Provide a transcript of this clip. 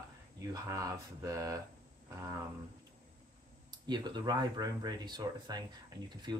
You have the you've got the rye brown bready sort of thing, and you can feel